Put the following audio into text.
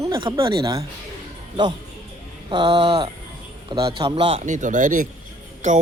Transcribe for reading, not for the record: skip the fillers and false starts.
นะครับเด้อนี่นะ เนาะ ค่ากระดาษชำระนี่เต้าใดนี่